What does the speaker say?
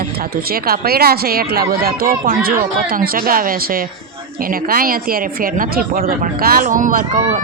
થતું. ચેકા પડ્યા છે એટલા બધા, તો પણ જુઓ પતંગ ચગાવે છે. એને કાંઈ અત્યારે ફેર નથી પડતો, પણ કાલ હોમવર્ક.